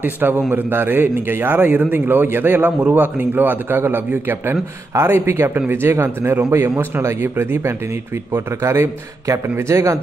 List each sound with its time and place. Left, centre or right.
0.0 s a man's voice: right